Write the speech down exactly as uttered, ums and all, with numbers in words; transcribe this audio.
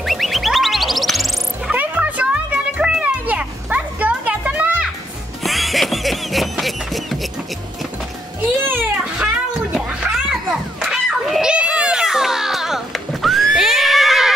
Hey, Marshall, I got a great idea. Let's go get the mats. Yeah, how, how, how, yeah! Yeah!